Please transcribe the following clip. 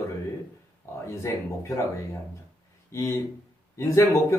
인생 목표라고 얘기합니다. 이 인생 목표.